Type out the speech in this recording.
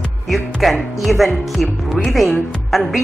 You can even keep reading and